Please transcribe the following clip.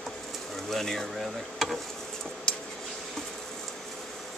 Or linear rather.